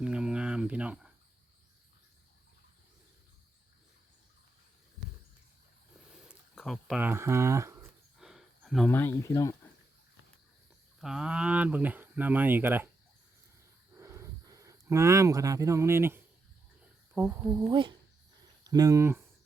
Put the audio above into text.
งามๆ พี่น้อง เข้าป่าหาหน่อไม้พี่น้อง ป๊าด เบิ่งนี่ หน่อไม้ก็ได้ งามขนาดพี่น้อง เบิ่งนี่ นี่ โอ้ย หนึ่ง